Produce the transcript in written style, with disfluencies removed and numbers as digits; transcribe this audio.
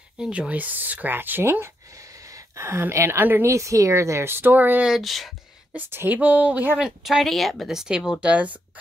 Enjoys scratching. And underneath here, there's storage. This table, we haven't tried it yet, but this table does